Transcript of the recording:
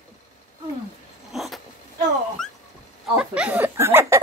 Oh. Oh, for God's sake.